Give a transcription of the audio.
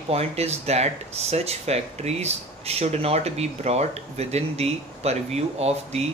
Point is that such factories should not be brought within the purview of the